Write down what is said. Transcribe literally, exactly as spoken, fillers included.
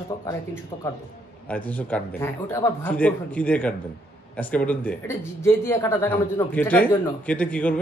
শতক আড়াই তিন শতক কাটবো। আড়াই তিনশো কাটবেন? হ্যাঁ, ওটা আবার ভাগ করে ফেলবো। কি দিয়ে কি দিয়ে কাটবেন? এক্সকাভেটর দিয়ে? এটা যে দিয়ে কাটা জায়গানোর জন্য, কেটে জন্য। কেটে কি করবেন?